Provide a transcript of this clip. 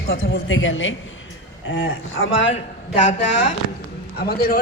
কথা বলতে গেলে আমার দাদা আমাদের।